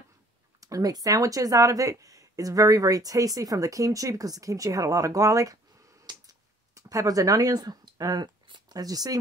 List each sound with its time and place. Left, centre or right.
0.6 s speech: right
6.1 s a sound: right
6.7 s speech: right